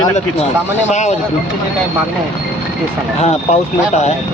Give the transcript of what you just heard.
नक्कीच. सामान्य 6 वाजेपर्यंत. मागण्या आहेत ते सांगा. हां, पाऊस मोठा आहे.